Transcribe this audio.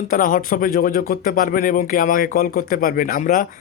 তারা হোয়াটসঅ্যাপে যোগাযোগ করতে পারবেন এবং কি আমাকে কল করতে পারবেন। আমরা।